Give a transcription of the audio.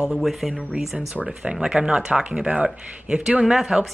Within reason sort of thing. Like, I'm not talking about if doing meth helps